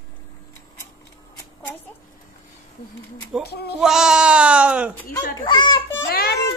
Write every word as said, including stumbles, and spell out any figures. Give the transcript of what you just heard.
Wow! Very.